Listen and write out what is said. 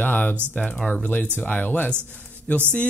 Jobs that are related to iOS, you'll see